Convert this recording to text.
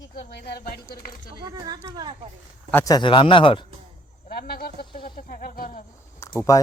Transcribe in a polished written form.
কি করবো, এধারে বাড়ি করে করে চলে যেতে। আচ্ছা আচ্ছা, রান্নাঘর। রান্নাঘর করতে করতে থাকার ঘর হবে। উপায়।